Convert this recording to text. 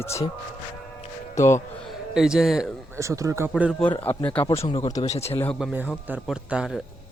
দিচ্ছি। তো এই যে শত্রুর কাপড়ের উপর আপনি কাপড় সংগ্রহ করতে হবে, সে ছেলে হোক বা মেয়ে হোক। তারপর তার